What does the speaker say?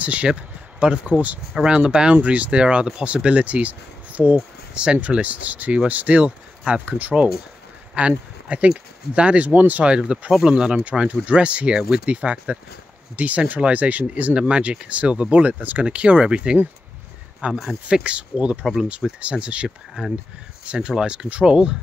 Censorship, but of course around the boundaries there are the possibilities for centralists to still have control. And I think that is one side of the problem that I'm trying to address here, with the fact that decentralization isn't a magic silver bullet that's going to cure everything and fix all the problems with censorship and centralized control.